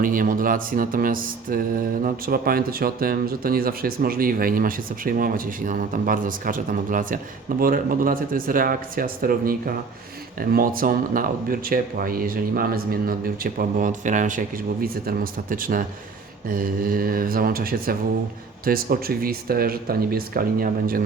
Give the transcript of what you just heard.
Linię modulacji, natomiast no, trzeba pamiętać o tym, że to nie zawsze jest możliwe i nie ma się co przejmować, jeśli ona tam bardzo skacze, ta modulacja, no bo modulacja to jest reakcja sterownika mocą na odbiór ciepła i jeżeli mamy zmienny odbiór ciepła, bo otwierają się jakieś głowice termostatyczne, załącza się CW, to jest oczywiste, że ta niebieska linia będzie